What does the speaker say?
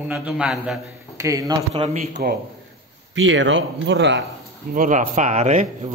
Una domanda che il nostro amico Piero vorrà fare.